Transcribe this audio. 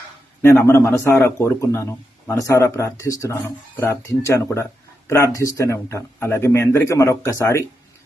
నేను అమ్మను మనసారా కోరుకున్నాను, మనసారా ప్రార్థిస్తున్నాను, ప్రార్థించాను కూడా, ప్రార్థిస్తూనే ఉంటాను. అలాగే మీ అందరికీ మరొక్కసారి